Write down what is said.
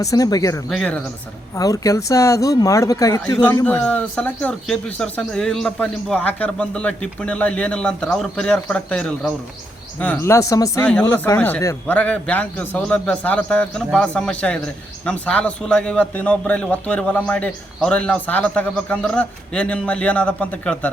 ಸಮಸ್ಯೆನೇ ಬಗೆಹರಲ್ಲ. ಬಗೆಹರಿಯೋದಲ್ಲ sir. ಅವ್ರ ಕೆಲಸ ಅದು ಮಾಡ್ಬೇಕಾಗಿತ್ತು ಇದುವರೆಗೆ. ಇದೊಂದು ಸಲಕ್ಕೆ ಅವ್ರು KP sir ಇಲ್ಲಪ್ಪ, ನಿಮ್ಮ ಆಕಾರ ಬಂದಿಲ್ಲ, ಟಿಪ್ಪಣಿ ಇಲ್ಲ, ಇಲ್ಲಿ ಏನಿಲ್ಲ ಅಂತಾರೆ. ಅವ್ರು ಪರಿಹಾರ ಕೊಡಕ್ ತಯಾರಿಲ್ಲ ಅವರು. ಎಲ್ಲಾ ಸಮಸ್ಯೆ ಮೂಲ ಕಾರಣ ಅದೇ ಅಲ್ಲ. ಹೊರಗೆ ಬ್ಯಾಂಕ್ ಸೌಲಭ್ಯ ಸಾಲ ತಗೋಕನು ಭಾಳ ಸಮಸ್ಯೆ ಆಯ್ತ್ರಿ. ನಮ್ಮ ಸಾಲ ಸೂಲಾಗಿ ಇವತ್ತು ಇನ್ನೊಬ್ಬರಲ್ಲಿ ಒತ್ತುವರಿ ಹೊಲ ಮಾಡಿ ಅವರಲ್ಲಿ ನಾವು ಸಾಲ ತಗೋಬೇಕಂದ್ರೆ ಏನು ನಿಮ್ಮಲ್ಲಿ ಏನದಪ್ಪ ಅಂತ ಕೇಳ್ತಾರೆ.